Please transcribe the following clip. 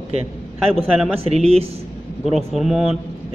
Okay، hypothalamus release growth hormone.